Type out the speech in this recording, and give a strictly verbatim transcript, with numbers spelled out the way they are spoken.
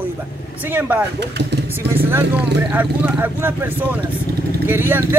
Iba. Sin embargo, sin mencionar nombre, algunas, algunas personas querían